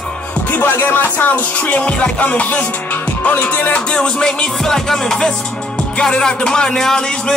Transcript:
People I gave my time was treating me like I'm invisible. Only thing that did was make me feel like I'm invincible. Got it out the mud, now all these men.